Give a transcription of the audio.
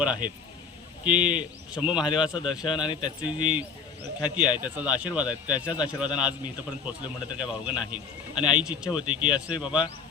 आहेत की शंभू महादेवाचं दर्शन आणि त्याची जी ख्याती आहे, त्याचा जो आशीर्वाद आहे, त्याच्याच आशीर्वादानं आज मी इथंपर्यंत पोहोचलो म्हणलं तर काय वावगं नाही. आणि आईची इच्छा होती की असे बाबा.